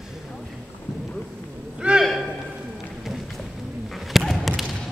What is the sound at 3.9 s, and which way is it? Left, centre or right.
Thump, centre.